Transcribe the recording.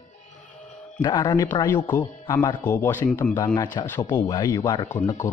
Ndak arani prayoga amarga sing tembang ngajak sapa wae warga negara.